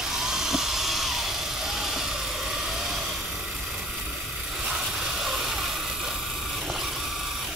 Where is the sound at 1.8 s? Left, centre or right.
Centre.